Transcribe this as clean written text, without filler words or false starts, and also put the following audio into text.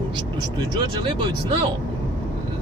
Što je Đorđe Lebović znao.